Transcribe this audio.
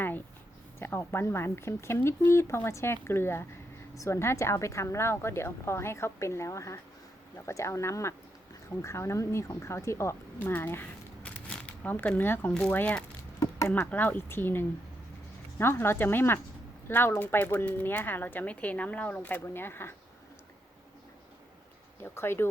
จะออกหวานๆเค็มๆนิดๆเพราะว่าแช่เกลือ ส่วนถ้าจะเอาไปทำเหล้าก็เดี๋ยวพอให้เขาเป็นแล้วอะค่ะ เราก็จะเอาน้ำหมักของเขาน้ำนี่ของเขาที่ออกมาเนี่ยค่ะ พร้อมกับเนื้อของบ๊วยอะ ไปหมักเหล้าอีกทีหนึ่ง เนาะเราจะไม่หมักเหล้าลงไปบนเนี้ยค่ะ เราจะไม่เทน้ำเหล้าลงไปบนเนี้ยค่ะ เดี๋ยวคอยดู